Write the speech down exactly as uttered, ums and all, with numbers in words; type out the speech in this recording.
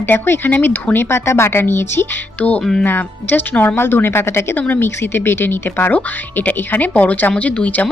দেখো, এখানে আমি ধনে পাতা বাটা নিয়েছি। তো জাস্ট নর্মাল ধনে পাতাটাকে তোমরা মিক্সিতে বেটে নিতে পারো। এটা এখানে বড় চামচে দুই চামচ।